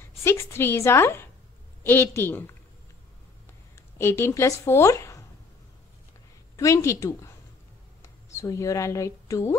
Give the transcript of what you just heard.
6 threes are 18. 18 plus 4, 22. So here I'll write 2.